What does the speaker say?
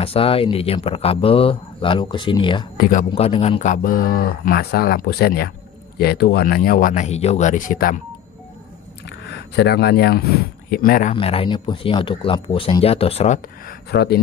Massa ini di jumper kabel lalu ke sini ya, digabungkan dengan kabel massa lampu sen ya, yaitu warnanya warna hijau garis hitam. Sedangkan yang merah ini fungsinya untuk lampu senja atau serot. Serot ini.